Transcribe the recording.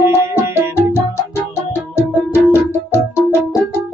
মানুষ।